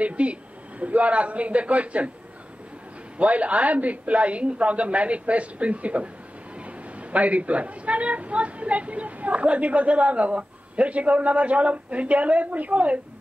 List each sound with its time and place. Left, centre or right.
0.0 s a woman's voice: right
3.2 s a woman's voice: right